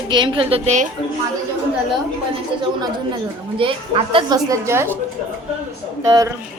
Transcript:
Game खेळतो ते. माझं जेवण झालं, पण यांचं जेवण अजून नाही झालं, म्हणजे आताच बसलं जस्ट. तर.